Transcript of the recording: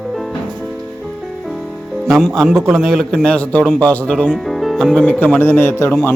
நம் அன்பு குழந்தைகளுக்கு நேசத்தோடும் பாசத்தோடும் அன்புமிக்க மனிதநேயத்தோடும்.